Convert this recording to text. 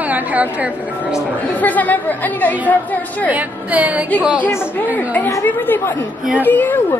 On Tower of Terror for the first time. The first time ever, and you got your Tower of Terror shirt. Yep. You came prepared, and your happy birthday button. Yeah. Look at you.